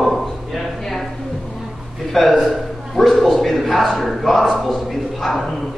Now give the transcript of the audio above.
Yeah. Because we're supposed to be the passenger, God's supposed to be the pilot.